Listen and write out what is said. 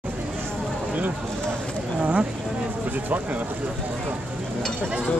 Aha. Będzie cwakne na.